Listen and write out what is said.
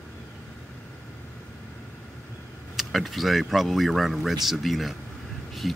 I'd say probably around a red Savina. He